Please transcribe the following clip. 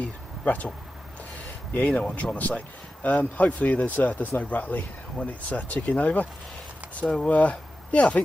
Rattle. Yeah, you know what I'm trying to say. Hopefully there's no rattly when it's ticking over. So yeah, I think.